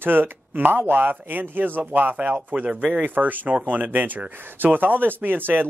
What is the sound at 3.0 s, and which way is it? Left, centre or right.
Speech, right.